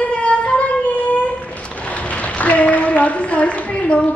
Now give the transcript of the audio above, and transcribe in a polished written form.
사랑해. 네, 우리 와주셔서 슈프림 너무.